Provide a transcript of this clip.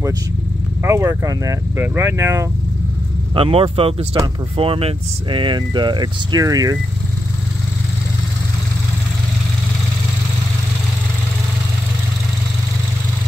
Which I'll work on that, but right now I'm more focused on performance and exterior.